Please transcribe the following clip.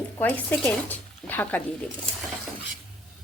কয়েক সেকেন্ড ঢাকা দিয়ে দেব।